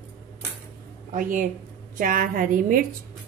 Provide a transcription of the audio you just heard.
और ये 4 हरी मिर्च।